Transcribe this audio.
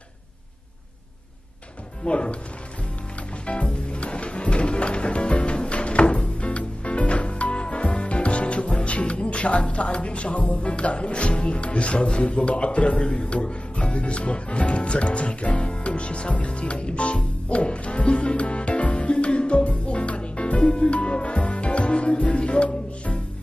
Morru. Imxi Ġuvanċin, imxi qalb ta' qalbi, imxi ħa mmorru d-dar, imxi. Issa nżidlu naqa' treble ieħor ħalli nisma' dik it-tektika. Imxi sabiħ tiegħi, imxi. Qum. Qum ħanini. Imxi.